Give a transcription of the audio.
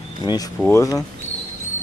Minha esposa.